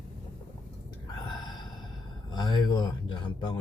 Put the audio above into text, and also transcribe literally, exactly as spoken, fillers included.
아이고, 이제 한 방울.